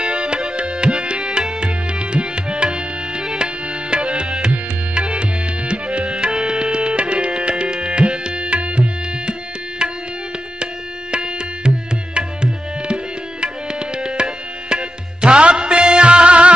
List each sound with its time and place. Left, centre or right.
0.0 s tabla: right
10.6 s tabla: right